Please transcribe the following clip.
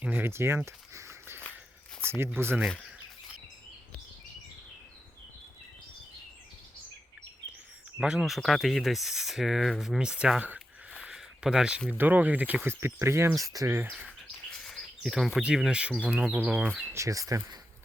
Інгредієнт — цвіт бузини. Бажано шукати її десь в місцях подальше від дороги, від якихось підприємств і тому подібне, щоб воно було чисте.